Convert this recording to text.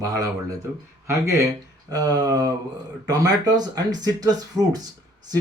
ಬಹಳ ಒಳ್ಳೆಯದು. ಹಾಗೆ tomatoes and citrus fruits.